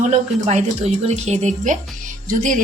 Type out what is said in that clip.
হলেও কিন্তু বাড়িতে তৈরি করে খেয়ে দেখবে। যদি।